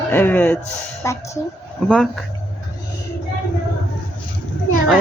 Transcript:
Evet. Bakayım. Bak. Ne var?